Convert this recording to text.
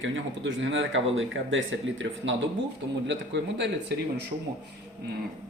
У нього потужність не така велика, 10 літрів на добу, тому для такої моделі це рівень шуму.